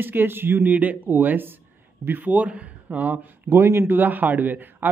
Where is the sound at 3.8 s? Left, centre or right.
Right.